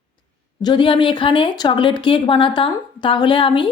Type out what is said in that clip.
যদি আমি এখানে চকলেট কেক বানাতাম তাহলে আমি